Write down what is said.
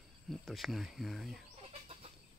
ទៅឆ្ងាយឆ្ងាយ។